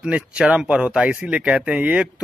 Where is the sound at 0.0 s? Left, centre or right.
Centre.